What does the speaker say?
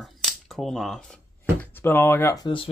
Cooling off. That's about all I got for this video.